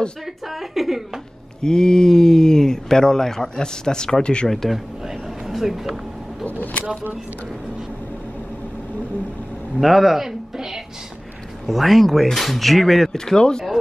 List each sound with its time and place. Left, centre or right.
0.5 s speech: centre
1.6 s speech: centre
4.5 s speech: centre
4.7 s a sound: centre
9.8 s speech: centre
13.2 s speech: centre